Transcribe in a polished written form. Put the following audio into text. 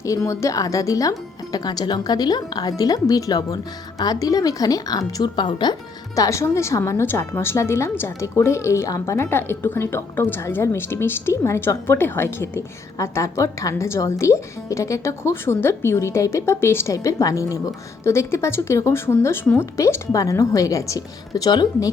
এর মধ্যে আদা দিলাম, একটা কাঁচা লঙ্কা দিলাম, আর দিলাম বিট লবণ, আর দিলাম এখানে আমচুর পাউডার, তার সঙ্গে সামান্য চাট মশলা দিলাম, যাতে করে এই আমপানাটা একটুখানি টকটক ঝাল ঝাল মিষ্টি মিষ্টি মানে চটপটে হয় খেতে। আর তারপর ঠান্ডা জল দিয়ে এটাকে একটা খুব সুন্দর পিউরি টাইপের বা পেস্ট টাইপের বানিয়ে নেব। তো দেখতে পাচ্ছ কীরকম সুন্দর স্মুথ পেস্ট বানানো হয়ে গেছে। তো চলো।